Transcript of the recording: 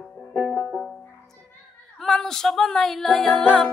মানুষ বানাইলা আল্লাহ।